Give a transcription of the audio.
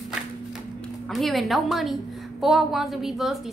I'm hearing no money. 4 ones in reverse.